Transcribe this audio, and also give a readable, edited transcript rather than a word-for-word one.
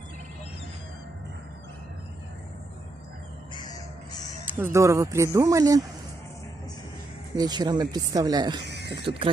Здорово придумали. Вечером я представляю, как тут красиво.